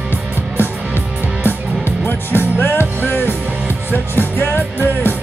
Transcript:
When she left me, said she'd get me.